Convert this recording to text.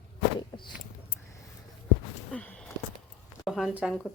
ঠিক আছে। রোহান চান করতে।